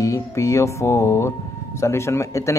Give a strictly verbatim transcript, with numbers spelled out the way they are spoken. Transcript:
P O four solution में इतने।